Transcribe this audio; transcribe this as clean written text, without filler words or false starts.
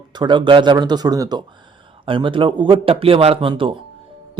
थोडा गळा दाबल्यानंतर सोडून येतो आणि मग त्याला उघड टपली मारत म्हणतो.